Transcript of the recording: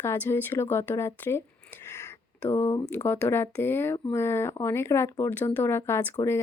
কাজ হয়েছিল গত রাত্রে। তো গত রাতে অনেক রাত পর্যন্ত ওরা কাজ করে।